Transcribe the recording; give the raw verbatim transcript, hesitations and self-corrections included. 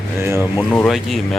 முந்நூறுரூவாய்க்கு.